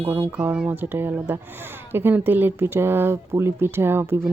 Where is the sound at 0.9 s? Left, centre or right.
Right.